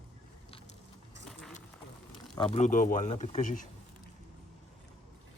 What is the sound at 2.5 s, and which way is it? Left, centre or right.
Speech, left.